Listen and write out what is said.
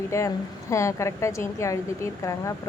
விட கரெக்டாக ஜெயந்தி அழுதுகிட்டே இருக்கிறாங்க. அப்புறம்.